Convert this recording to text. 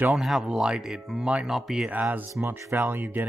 Don't have light, it might not be as much value getting